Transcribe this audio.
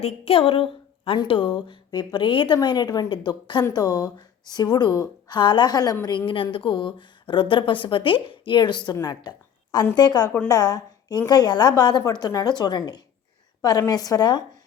దిక్కెవరు అంటూ విపరీతమైనటువంటి దుఃఖంతో శివుడు హాలాహలం రింగినందుకు రుద్రపశుపతి ఏడుస్తున్నట్ట. అంతేకాకుండా ఇంకా ఎలా బాధపడుతున్నాడో చూడండి. పరమేశ్వర,